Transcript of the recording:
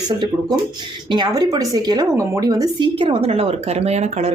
Result கொடுக்கும். நீங்கள் அவரிப்பொடி சேர்க்கையில் உங்கள் முடி வந்து சீக்கிரம் வந்து நல்ல ஒரு கருமையான கலர்.